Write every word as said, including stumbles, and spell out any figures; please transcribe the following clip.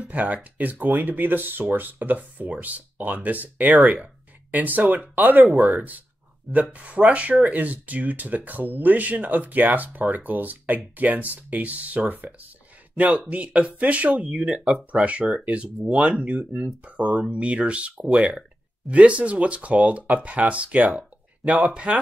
Impact is going to be the source of the force on this area. And so in other words, the pressure is due to the collision of gas particles against a surface. Now, the official unit of pressure is one newton per meter squared. This is what's called a pascal. Now, a